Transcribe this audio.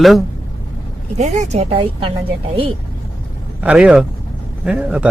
Hello, ഇതേതാ ചേട്ടായി? കണ്ണൻ ചേട്ടായി അറിയോ?